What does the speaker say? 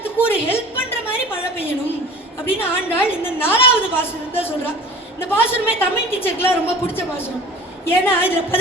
ஒரு ஹெல்ப் பண்ற மாதிரி மழை பெய்யணும் அப்படின்னு ஆண்டாள் இந்த நாலாவது பாசுரத்தை சொல்றா. இந்த பாசுரமே தமிழ் டீச்சருக்குலாம் ரொம்ப பிடிச்ச பாசுரம். ஏன்னா இதுல